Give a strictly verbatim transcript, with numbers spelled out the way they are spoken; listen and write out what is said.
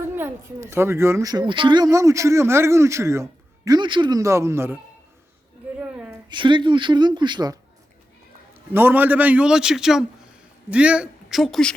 Yani kümesi. Tabii görmüşüm. Uçuruyorum lan, uçuruyorum. Her gün uçuruyorum. Dün uçurdum daha bunları. Görüyorum yani. Sürekli uçurduğum kuşlar. Normalde ben yola çıkacağım diye çok kuş.